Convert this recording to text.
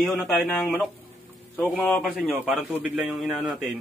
Ihaw na tayo ng manok. So kung mapapansin nyo, parang tubig lang yung inaano natin.